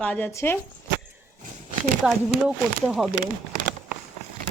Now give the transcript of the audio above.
কাজ আছে, সেই কাজগুলোও করতে হবে।